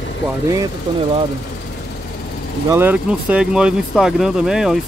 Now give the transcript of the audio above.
40 toneladas. Galera que não segue nós no Instagram também, ó.